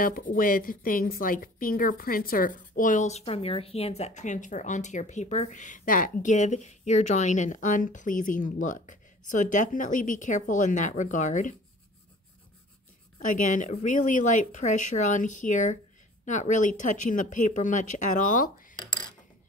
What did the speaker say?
Up with things like fingerprints or oils from your hands that transfer onto your paper that give your drawing an unpleasing look. So definitely be careful in that regard. Again, really light pressure on here, not really touching the paper much at all.